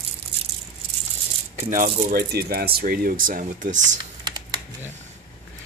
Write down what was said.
Can now go write the advanced radio exam with this. Yeah.